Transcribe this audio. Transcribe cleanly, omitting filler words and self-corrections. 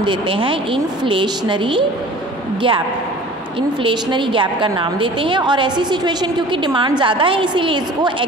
देते हैं inflationary gap. Inflationary gap का नाम देते हैं। और ऐसी सिचुएशन क्योंकि डिमांड ज़्यादा है इसीलिए इसको।